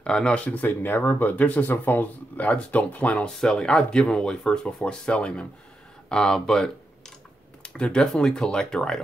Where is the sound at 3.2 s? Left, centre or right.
Centre.